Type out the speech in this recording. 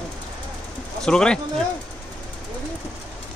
शुरू करें।